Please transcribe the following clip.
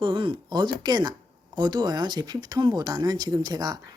조금 어두워요. 제 피부톤보다는 지금 제가.